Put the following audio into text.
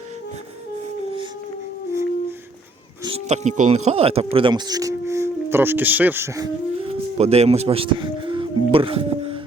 Так ніколи не ходили, так пройдемось трошки ширше. Подивимось, бачите. Бр.